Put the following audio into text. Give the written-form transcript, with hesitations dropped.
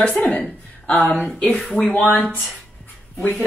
Our cinnamon. If we want, we could